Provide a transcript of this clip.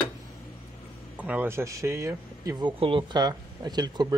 Com ela já cheia, e vou colocar aquele cobertor.